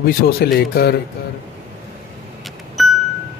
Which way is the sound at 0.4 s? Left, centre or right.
Left.